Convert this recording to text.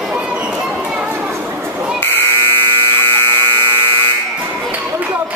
(no speech)